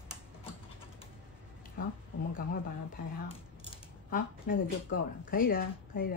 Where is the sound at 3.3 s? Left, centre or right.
Centre.